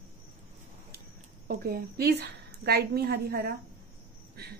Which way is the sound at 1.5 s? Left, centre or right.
Right.